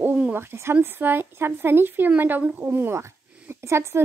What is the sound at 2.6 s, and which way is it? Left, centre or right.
A woman's voice, right.